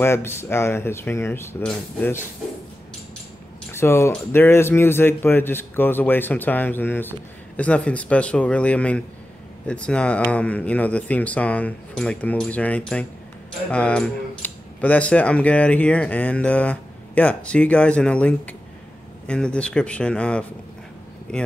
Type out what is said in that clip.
Webs out of his fingers. This. So there is music, but it just goes away sometimes, and it's nothing special really. I mean, it's not you know, the theme song from like the movies or anything. But that's it. I'm getting out of here, and yeah, see you guys in a link in the description of. Yeah.